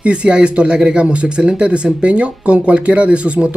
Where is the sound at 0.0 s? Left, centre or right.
Right.